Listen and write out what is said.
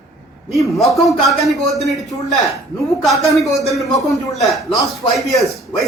నీ ముఖం కాకాని గోవర్ధన్ రెడ్డి చూడలే, నువ్వు కాకాని గోవర్ధన్ రెడ్డి ముఖం చూడలే. Last 5 years.